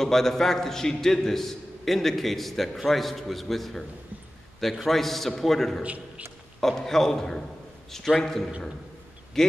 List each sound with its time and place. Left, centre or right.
0.0 s a man's voice: centre
5.8 s a man's voice: right
6.6 s a man's voice: centre